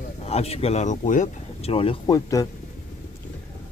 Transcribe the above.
Обшивка larni qo'yib, chiroyli qilib qo'yibdi.